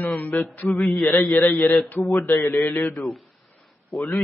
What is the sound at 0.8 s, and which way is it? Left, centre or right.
A man's voice, centre.